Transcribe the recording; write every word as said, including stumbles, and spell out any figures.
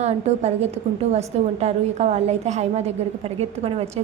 అంటూ పరిగెత్తుకుంటూ వస్తూ ఉంటారు. ఇక వాళ్ళైతే హైమ దగ్గరికి పరిగెత్తుకొని వచ్చే.